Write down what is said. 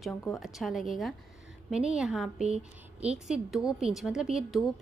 बच्चों को अच्छा लगेगा। मैंने यहाँ पे 1 से 2 पिंच, मतलब ये 2।